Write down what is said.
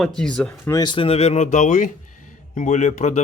Матіза. Ну, якщо, наверное, дали, тим более продавець.